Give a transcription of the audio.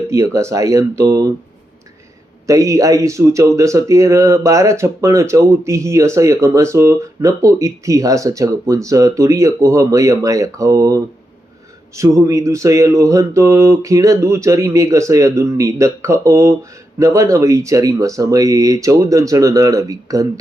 કસાયંતો. તઈ આઈસુ 14 13 12 56 14 તિહી અસય કમસો નપો ઇત્થિહાસ છગ પુંસ તુર્ય કોહ મય માય ખો. સુહમી દુસય લોહંતો ખીણ દુચરી મેઘસય દુન્ની દખ ઓ નવ નવઈ ચરીમ સમયે ચૌદંસણ નાણ વિઘંતો.